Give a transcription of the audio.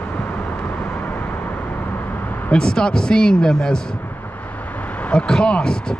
And stop seeing them as a cost.